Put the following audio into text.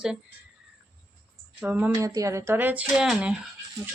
તો મમ્મી અત્યારે તરે છે અને.